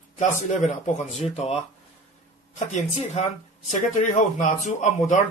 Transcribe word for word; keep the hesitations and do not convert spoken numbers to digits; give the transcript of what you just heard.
Class eleven ah pawh kan zir tawh a. Khatiang chiah khan secretary ho hna chu a modern.